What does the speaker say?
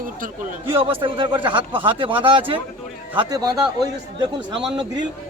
কি অবস্থায় উদ্ধার করেছে? হাতে বাঁধা আছে, হাতে বাঁধা, ওই দেখুন সামান্য গ্রিল।